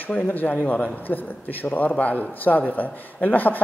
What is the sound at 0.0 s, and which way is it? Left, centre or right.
Speech, left.